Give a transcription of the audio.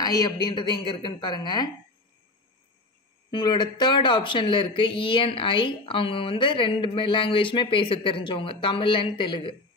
அப்படின்றது எங்கே இருக்குன்னு பாருங்கள். உங்களோட தேர்ட் ஆப்ஷனில் இருக்குது ENI. அவங்க வந்து ரெண்டு லாங்குவேஜுமே பேச தெரிஞ்சவங்க, தமிழ் அண்ட் தெலுங்கு.